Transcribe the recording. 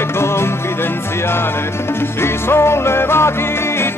Confidenziale, si sono levati.